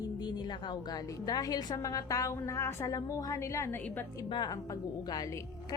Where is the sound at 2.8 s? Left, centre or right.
Left.